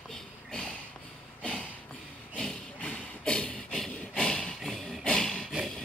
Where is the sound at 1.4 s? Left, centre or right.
Left.